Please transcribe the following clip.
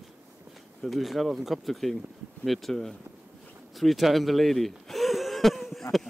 Versuche ich gerade aus dem Kopf zu kriegen. Mit Three Times a Lady.